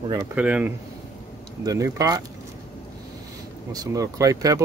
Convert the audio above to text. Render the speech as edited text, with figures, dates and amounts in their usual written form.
We're going to put in the new pot with some little clay pebbles.